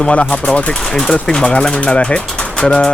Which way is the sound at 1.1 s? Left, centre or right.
Centre.